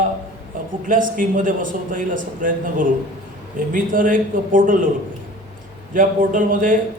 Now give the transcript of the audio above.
कुठल्या स्कीममध्ये बसवता येईल असा प्रयत्न करून मी तर एक पोर्टल डेव्हलप केलं, ज्या पोर्टलमध्ये.